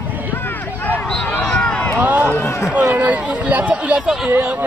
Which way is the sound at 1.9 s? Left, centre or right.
Right.